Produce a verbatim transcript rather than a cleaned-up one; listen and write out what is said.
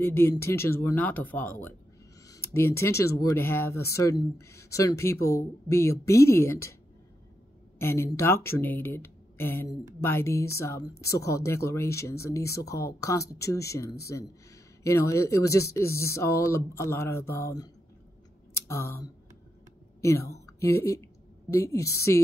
The intentions were not to follow it. The intentions were to have a certain certain people be obedient and indoctrinated and by these um, so-called declarations and these so-called constitutions, and you know, it, it was just it's just all a, a lot of um, um, you know, you you see.